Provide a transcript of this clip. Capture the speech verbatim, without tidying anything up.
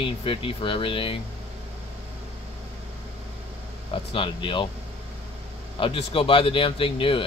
fifty for everything. That's not a deal. I'll just go buy the damn thing new.